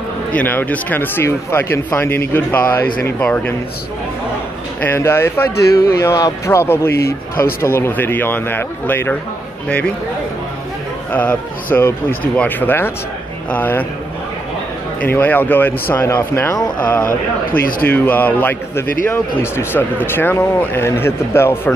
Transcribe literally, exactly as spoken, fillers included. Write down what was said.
You know, just kinda see if I can find any good buys, any bargains. And, uh, if I do, you know, I'll probably post a little video on that later, maybe. Uh, so please do watch for that. Uh, anyway, I'll go ahead and sign off now. Uh, please do, uh, like the video. Please do sub to the channel and hit the bell for